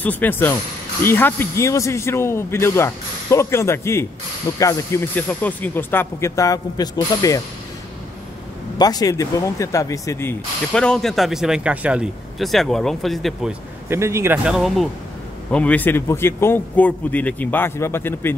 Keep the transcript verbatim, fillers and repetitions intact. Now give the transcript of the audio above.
Suspensão. E rapidinho você tira o pneu do ar. Colocando aqui, no caso aqui, o M C só conseguiu encostar porque tá com o pescoço aberto. Baixa ele depois, vamos tentar ver se ele... Depois nós vamos tentar ver se ele vai encaixar ali. Não precisa ser agora, vamos fazer isso depois. Tem medo de engraxar, nós vamos, vamos ver se ele... Porque com o corpo dele aqui embaixo, ele vai bater no pneu.